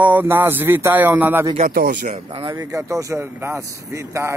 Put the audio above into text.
Nas witają na nawigatorze. Na nawigatorze nas witają.